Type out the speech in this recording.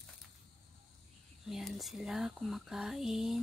Ayan sila kumakain.